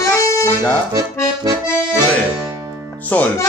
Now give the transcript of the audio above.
La, re, sol.